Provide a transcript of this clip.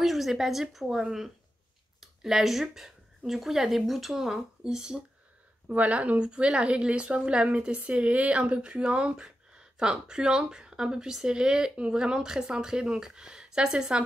Oui, je vous ai pas dit pour la jupe, du coup il y a des boutons hein, ici. Voilà, donc vous pouvez la régler, soit vous la mettez serrée, un peu plus ample, enfin plus ample, un peu plus serrée, ou vraiment très cintrée. Donc ça c'est sympa.